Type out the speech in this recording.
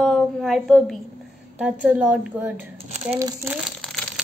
Hyper Beam. That's a lot good. Can you see it?